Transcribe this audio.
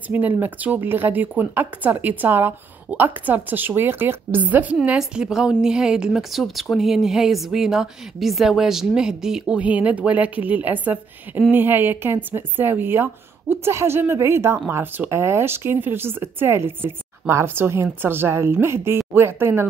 من المكتوب اللي غادي يكون أكثر اثاره وأكثر تشويق. بزاف الناس اللي بغاو النهاية ديال المكتوب تكون هي نهاية زوينة بزواج المهدي وهند، ولكن للأسف النهاية كانت مأساوية وحتى حاجة ما بعيدة. ما عرفتوا اش كاين في الجزء الثالث، ما عرفتوا هند ترجع للمهدي ويعطينا.